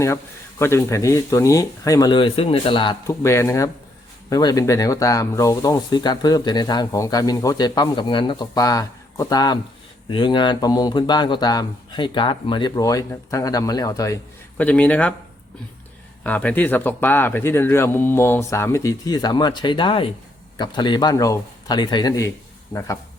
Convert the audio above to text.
นะครับ ก็จะเป็นแผนที่ตัวนี้ให้มาเลย ซึ่งในตลาดทุกแบรนด์นะครับ ไม่ว่าจะเป็นแบรนด์ไหนก็ตาม เราก็ต้องซื้อการ์ดเพิ่มแต่ในทางของการบินเขาใจป้ำกับงานนักตกปลาก็ตาม หรืองานประมงพื้นบ้านก็ตามให้การ์ดมาเรียบร้อยนะทั้งอดัมมันและอ่าวไทยก็จะมีนะครับ แผนที่สำหรับตกปลาแผนที่เดินเรือมุมมอง3มิติที่สามารถใช้ได้กับทะเลบ้านเราทะเลไทยนั่นเองนะครับ